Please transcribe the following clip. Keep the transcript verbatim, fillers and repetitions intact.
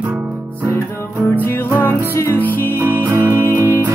Say the words you long to hear.